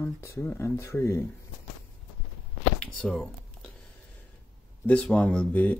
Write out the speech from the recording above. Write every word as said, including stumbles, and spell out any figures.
One, two, and three. So this one will be.